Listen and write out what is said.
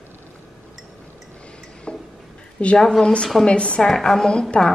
Já vamos começar a montar.